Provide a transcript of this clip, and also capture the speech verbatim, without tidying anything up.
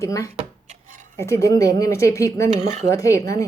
กินไหม ไอ้ที่แดงๆนี่ไม่ใช่พริกนะนี่มะเขือเทศนะนี่